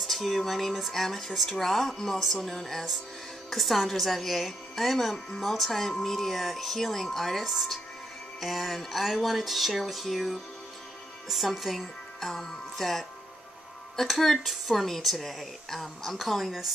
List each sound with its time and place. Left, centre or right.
0.0 s a woman's voice: centre
14.0 s a woman's voice: centre